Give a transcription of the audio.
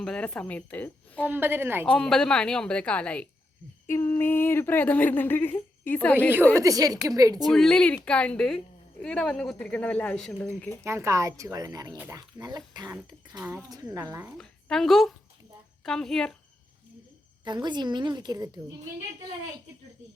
9:30 സമയത്ത്. 9:30. 9 മണി 9:15. ഇമ്മേ, ഒരു പ്രേതം വരുന്നുണ്ട് ഈ സമയത്ത്. അയ്യോ, ഇത് ശരിക്കും പേടിച്ചു. ഉള്ളിലിരിക്കാണ്ട് ഇവിടെ വന്ന് കുത്തിരിക്കേണ്ട വല്ല ആവശ്യമുണ്ടോ നിനക്ക്? ഞാൻ കാറ്റ് കൊള്ളാൻ ഇറങ്ങിയതാ. നല്ല തണുത്ത് കാറ്റുണ്ടല്ലോ. Thanku, come here. Thanku, ജിമ്മിനെ വിളിക്കരുത് കേട്ടോ.